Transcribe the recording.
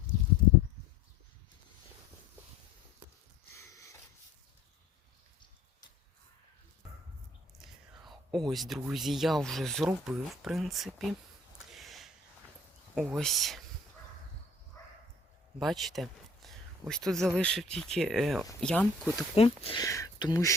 Ось, друзі, я вже зробив, в принципі. Ось. Бачите? Ось тут залишив тільки ямку таку, тому що.